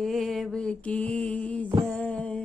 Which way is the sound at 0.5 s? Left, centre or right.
Centre.